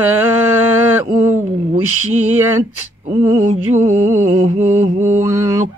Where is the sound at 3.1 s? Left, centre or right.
Centre.